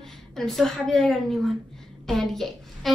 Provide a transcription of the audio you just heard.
And I'm so happy that I got a new one, and yay.